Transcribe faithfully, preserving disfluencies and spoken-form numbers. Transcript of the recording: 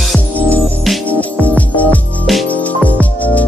(no speech)